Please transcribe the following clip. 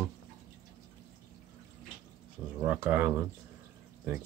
This is Rock Island. Thank